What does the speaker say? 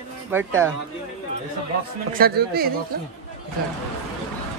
But ఒకసారి చూపి ఇది ఇట్లా.